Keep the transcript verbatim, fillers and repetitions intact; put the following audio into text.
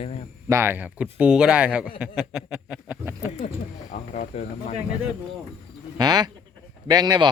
ได้ครับ ขุดปูก็ได้ครับ เอาเราเติมน้ำมัน แบ่งในเด้อหนู ฮะ แบ่งได้บ่